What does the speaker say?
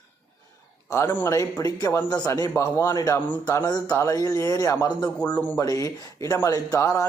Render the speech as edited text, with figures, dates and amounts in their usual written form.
அனுமனை பிடிக்க வந்த சனி பகவானிடம் தனது தலையில் ஏறி அமர்ந்து கொள்ளும்படி இடமளித்தார்.